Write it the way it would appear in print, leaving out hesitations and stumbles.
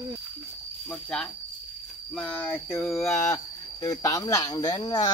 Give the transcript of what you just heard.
Một trái mà từ 8 lạng đến.